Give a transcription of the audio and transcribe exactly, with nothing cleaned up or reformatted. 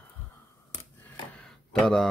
Tada!